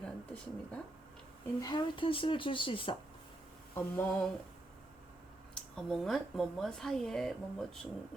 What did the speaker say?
라는 뜻입니다. Inheritance를 줄 수 있어. Among, among은 뭐뭐 사이에, 뭐뭐 중.